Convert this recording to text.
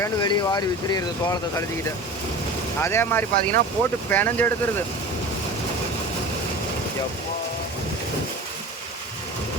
வெளியே வாரி விசிறிடுது சோளத்தை சலிச்சுக்கிட்டு. அதே மாதிரி பார்த்தீங்கன்னா போட்டு பிணைஞ்சு எடுத்துருது. எப்போ.